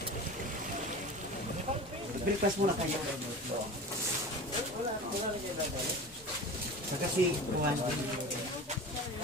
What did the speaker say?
Breakfast muna kayo. Saka si Juan.